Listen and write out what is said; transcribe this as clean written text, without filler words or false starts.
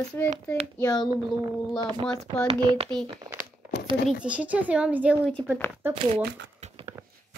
Свете, я люблю ломать спагетти. Смотрите, сейчас я вам сделаю типа такого.